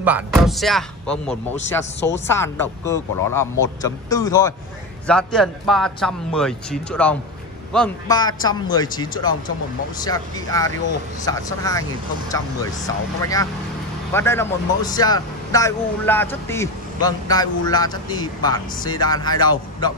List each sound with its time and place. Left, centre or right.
0.0 s a man's voice: centre
12.8 s a man's voice: centre